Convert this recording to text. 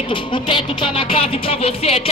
O teto tá na casa e pra você é.